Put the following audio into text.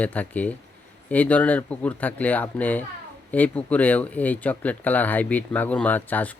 থাকে। এই ধরনের পুকুর থাকলে আপনি এই পুকুরেও এই chocolate colour hybrid মাগুর মাছ চাষ।